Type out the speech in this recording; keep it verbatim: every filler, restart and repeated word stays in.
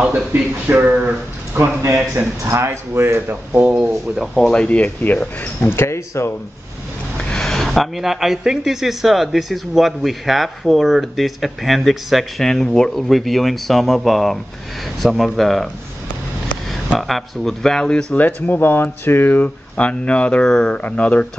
The picture connects and ties with the whole with the whole idea here. Okay, so I mean, I, I think this is uh, this is what we have for this appendix section. We're reviewing some of um, some of the uh, absolute values. Let's move on to another another topic.